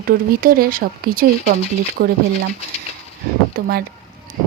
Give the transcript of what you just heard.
2টোর ভিতরে সব কিছুই কমপ্লিট করে ফেললাম। তোমার।